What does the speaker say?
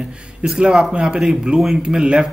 इसके अलावा आपको यहाँ पे देखिए ब्लू इंक में लेफ्ट।